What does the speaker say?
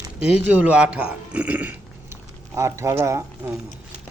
এই যে হলো আঠা, আঠারা।